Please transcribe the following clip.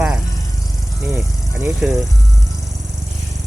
ว่า นี่ อันนี้คือ